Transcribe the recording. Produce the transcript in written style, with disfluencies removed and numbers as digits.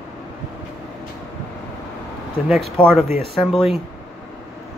The next part of the assembly.